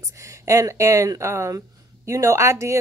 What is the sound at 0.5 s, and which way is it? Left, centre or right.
A woman's voice, right.